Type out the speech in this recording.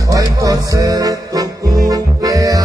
Hoy por ser tu cumpleaños.